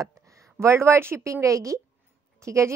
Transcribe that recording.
World wide shipping रहेगी, ठीक है जी।